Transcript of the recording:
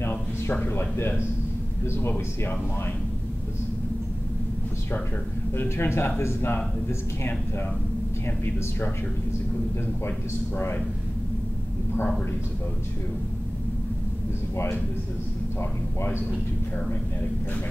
Now, a structure like this, this is what we see online, this the structure. But it turns out this is not, this can't be the structure because it doesn't quite describe the properties of O2. This is why this is talking, why is O2 paramagnetic?